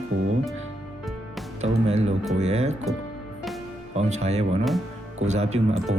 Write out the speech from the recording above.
ကိုသုံးမဲ့ logo ရဲ့ကိုပေါင်ချာရဲ့ပေါ့နော်ကိုစားပြုမဲ့အပုံ။